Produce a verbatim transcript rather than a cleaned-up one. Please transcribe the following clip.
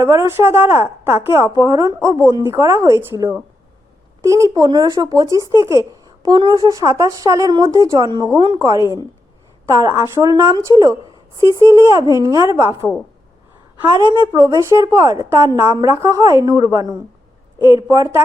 Barbarossa দ্বারা তাকে অপহরণ ও বন্দী করা হয়েছিল। তিনি পনেরোশো পঁচিশ থেকে পনেরোশো সাতাশ সালের মধ্যে জন্মগ্রহণ করেন। তার আসল নাম ছিল সিসিলিয়া ভেনিয়ার বাফো। হারেমে প্রবেশের পর তার নাম রাখা হয় নুরবানু। এরপর।